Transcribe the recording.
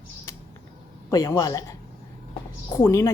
ก็อย่างว่าแหละ คู่นี้น่า